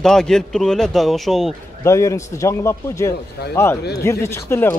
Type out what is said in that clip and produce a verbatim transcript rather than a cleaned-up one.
Дагы келип туруп эле ошол доверенностьти жаңылаппы же а кирди чыкты эле?